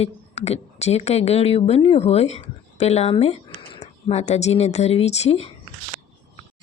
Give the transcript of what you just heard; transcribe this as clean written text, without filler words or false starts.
જે કંઈ ગળ્યું બન્યું હોય પહેલાં અમે માતાજીને ધરવી છીએ.